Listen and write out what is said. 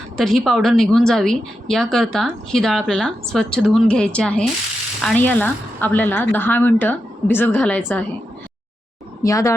तर ही पावडर निघून जावी याकरता ही डाळ आपल्याला स्वच्छ धुवून घ्यायची आहे आणि याला आपल्याला 10 मिनटं भिजत घालायचं आहे. या डाळ.